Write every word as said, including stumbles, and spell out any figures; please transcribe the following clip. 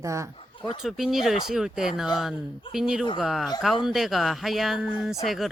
고추 비닐을 씌울 때는 비닐우가 가운데가 하얀색으로.